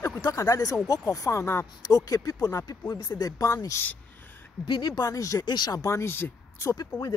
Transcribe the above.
Make we talk am that day, say we go confirm now. Okay, people na people wey be say they banish. Benin banish them, Asia banish them. So people wey dey.